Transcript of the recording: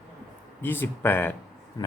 28